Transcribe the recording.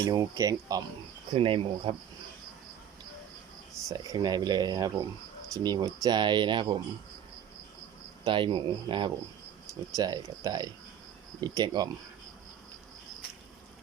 นูแกงอ่อมเครื่องในหมูครับ ใส่เครื่องในไปเลยนะครับผม จะมีหัวใจนะครับผม ไตหมูนะครับผม หัวใจกับไต นี่แกงอ่อม